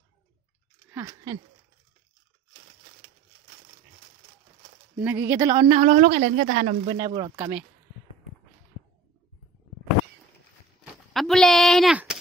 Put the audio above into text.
Ha, hen. Nagi kita lo onna holo holo kalen kata hanom benar burot kame. Abule na.